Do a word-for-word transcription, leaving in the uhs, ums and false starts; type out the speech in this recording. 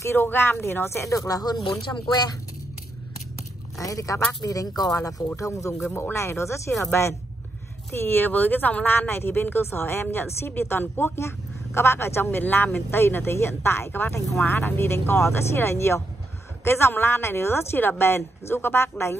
ki lô gam thì nó sẽ được là hơn bốn trăm que. Đấy, thì các bác đi đánh cò là phổ thông dùng cái mẫu này nó rất chi là bền. Thì với cái dòng lan này thì bên cơ sở em nhận ship đi toàn quốc nhá. Các bác ở trong miền Nam, miền Tây là thấy hiện tại các bác Thanh Hóa đang đi đánh cò rất chi là nhiều. Cái dòng lan này thì rất chi là bền, giúp các bác đánh.